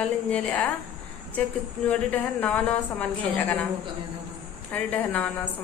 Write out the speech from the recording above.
ᱞᱤᱧ ᱧᱮᱞᱮᱜᱼᱟ ᱡᱮ ᱟᱹᱰᱤ ᱰᱷᱮᱨ ᱱᱟᱣᱟ ᱱᱟᱣᱟ ᱥᱟᱢᱟᱱ ᱜᱮ ᱦᱮᱡ ᱟᱠᱟᱱᱟ, ᱟᱹᱰᱤ ᱰᱷᱮᱨ ᱱᱟᱣᱟ ᱱᱟᱣᱟ ᱥᱟᱢᱟᱱ᱾